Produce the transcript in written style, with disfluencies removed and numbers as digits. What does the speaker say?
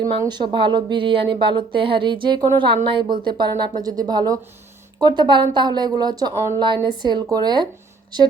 মাংস, ভালো বিরিয়ানি, ভালো তেহারি, যে কোনো রান্নাই বলতে পারেন, আপনি যদি ভালো করতে পারেন তাহলে এগুলো হচ্ছে অনলাইনে সেল করে। সে।